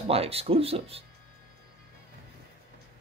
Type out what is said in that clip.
Buy exclusives.